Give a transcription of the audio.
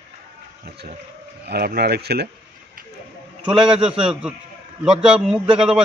আচ্ছা, আর আপনার আরেক ছেলে? চলে গেছে, সে লজ্জা মুখ দেখাতে।